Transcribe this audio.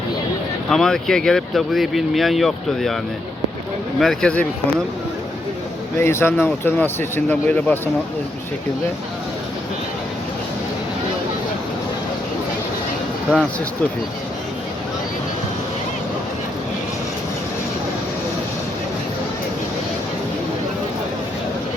Amerika'ya gelip de burayı bilmeyen yoktur yani. Merkezi bir konum ve insanların oturması için de böyle basamaklı bir şekilde Francis Duffy.